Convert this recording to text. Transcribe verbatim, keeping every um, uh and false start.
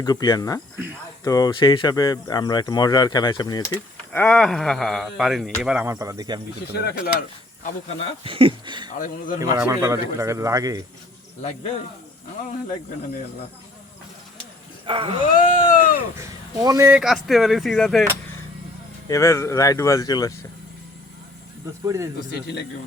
Player না, তো সেই হিসাবে আমরা একটা মজার খেলা হিসাবে নিয়েছি। আহা, পারিনি। এবার আমার পালা, দেখি আমি কি করতে পারি। সেরা খেলার আবু খানা আড়াই মনে। এবার আমার পালা, দেখি লাগে লাগে। লাগবে, আমার মনে হয় লাগবে না নে আল্লাহ। অনেক আসতে পেরেছি যাতে। এবার রাইট বাজ চলে আসছে। তো চিঠি লাগবে।